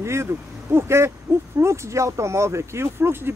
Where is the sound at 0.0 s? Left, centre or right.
Right.